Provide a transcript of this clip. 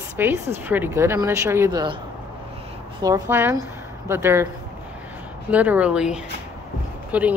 Space is pretty good. I'm going to show you the floor plan, but they're literally putting